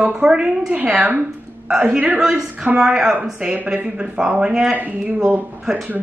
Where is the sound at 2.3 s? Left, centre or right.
Centre.